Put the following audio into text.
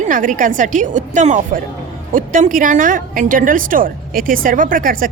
नागरिकांसाठी उत्तम ऑफर. उत्तम किराणा and general store येथे सर्व प्रकारचा.